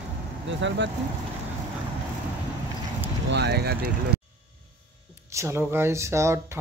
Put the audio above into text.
2 साल बाद वो आएगा, देख लो। चलो गाइस यार।